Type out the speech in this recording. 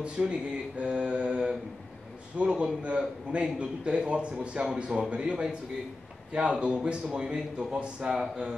Che solo unendo tutte le forze possiamo risolvere. Io penso che Aldo con questo movimento possa